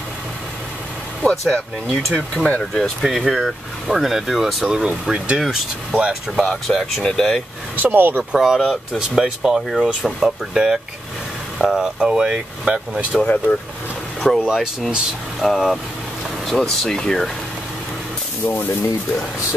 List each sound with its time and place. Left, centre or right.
1.3 s speech: centre
2.4 s speech: centre
3.0 s speech: centre
5.0 s speech: centre
5.4 s speech: centre
6.4 s speech: centre
7.8 s speech: right
8.3 s speech: centre
13.2 s speech: left
14.2 s speech: centre
18.4 s speech: left